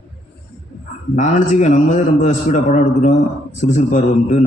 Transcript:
நான் நினச்சிக்குவேன், நம்ம தான் ரொம்ப ஸ்பீடாக படம் எடுக்கிறோம், சுறுசுறுப்பாக இருக்கோம்ட்டு.